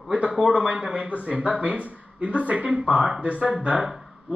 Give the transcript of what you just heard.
With the codomain remains the same. That means in the second part they said that